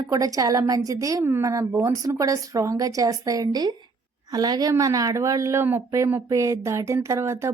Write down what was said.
కూడా చాలా మంచిది. మన బోన్స్ను కూడా స్ట్రాంగ్గా చేస్తాయండి. అలాగే మన ఆడవాళ్ళలో 30-35 దాటిన తర్వాత.